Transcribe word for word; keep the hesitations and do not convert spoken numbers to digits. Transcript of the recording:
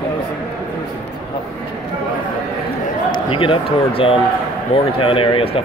You get up towards um, Morgantown area and stuff.